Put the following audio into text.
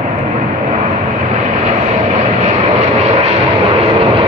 (no speech)